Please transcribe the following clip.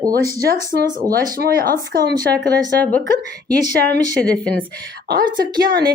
Ulaşacaksınız. Ulaşmaya az kalmış arkadaşlar. Bakın yeşermiş hedefiniz. Artık yani.